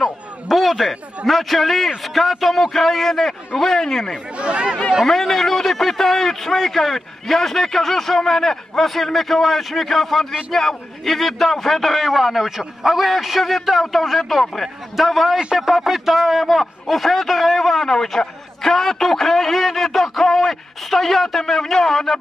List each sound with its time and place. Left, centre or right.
0.5 s a man's voice: centre
4.4 s speech: right
5.0 s a man's voice: centre